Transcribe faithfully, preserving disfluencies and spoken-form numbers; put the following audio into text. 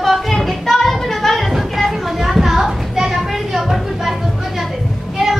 Puedo creer que todos los buenos valores con que las hemos levantado se hayan perdido por culpa de estos coyotes. Queremos